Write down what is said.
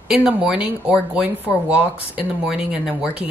In the morning, or going for walks in the morning and then working